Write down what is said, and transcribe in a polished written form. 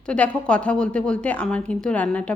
তো দেখো, কথা বলতে বলতে আমার কিন্তু রান্নাটা